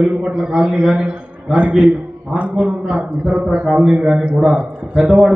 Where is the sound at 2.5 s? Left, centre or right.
Centre.